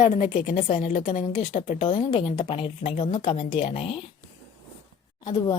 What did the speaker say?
ഇതാണ് എന്റെ കേക്കിന്റെ ഫൈനൽ ലുക്ക്. നിങ്ങൾക്ക് ഇഷ്ടപ്പെട്ടോ? നിങ്ങൾക്ക് എങ്ങനത്തെ പണി കിട്ടണമെങ്കിൽ ഒന്ന് കമൻറ്റ് ചെയ്യണേ. അതുപോലെ.